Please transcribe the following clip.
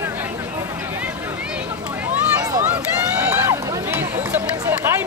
Usap lang sila.